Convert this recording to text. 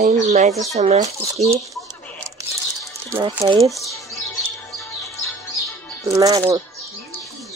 Tem mais essa marca aqui. Que marca é isso? Maran.